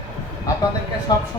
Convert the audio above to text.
আপনাদেরকে সব।